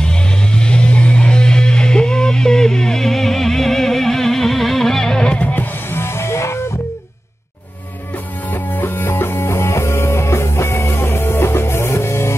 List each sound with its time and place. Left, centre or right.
0.0 s music: centre; by 6.6 s left
8.5 s music: left